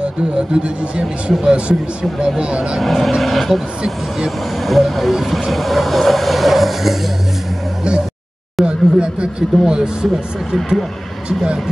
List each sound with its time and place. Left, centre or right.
0.0 s speech: right
2.1 s speech: centre
2.4 s speech: right
2.8 s speech: centre
4.6 s speech: centre
5.5 s vehicle: centre
8.6 s a sound: right
9.8 s speech: centre
11.2 s speech: right